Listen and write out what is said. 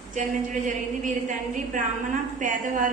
జన్మించడం జరిగింది. వీరి తండ్రి బ్రాహ్మణ పేదవారు.